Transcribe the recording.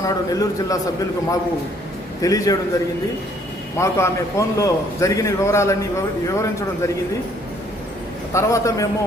నాడు నెల్లూరు జిల్లా సభ్యులకు మాకు తెలియజేయడం జరిగింది. మాకు ఆమె ఫోన్లో జరిగిన వివరాలన్నీ వివరించడం జరిగింది. తర్వాత మేము